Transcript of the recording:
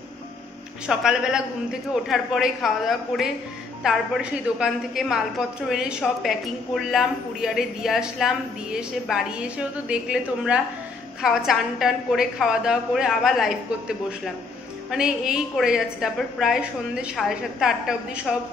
সকালবেলা ঘুম থেকে ওঠার পরে খাওয়া দাওয়া করে তারপরে সেই দোকান থেকে মালপত্র এনে সব প্যাকিং করলাম, কুরিয়ারে দিয়ে আসলাম। দিয়ে এসে বাড়ি এসেও তো দেখলে তোমরা, খাওয়া চান টান করে খাওয়া দাওয়া করে আবার লাইভ করতে বসলাম, মানে এই করে যাচ্ছি। তারপর প্রায় সন্ধ্যে 7:30 8টা অবধি সব।